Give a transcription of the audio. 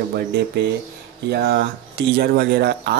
Birthday पे या teaser वगैरह आ।